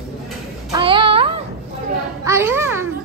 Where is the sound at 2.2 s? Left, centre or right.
Centre.